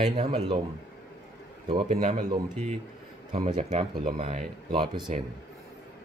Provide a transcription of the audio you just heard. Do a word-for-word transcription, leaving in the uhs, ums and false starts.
น้ำอัดลม แต่ว่าเป็นน้ำอัดลมที่ทำมาจากน้ำผลไม้ ร้อยเปอร์เซ็นต์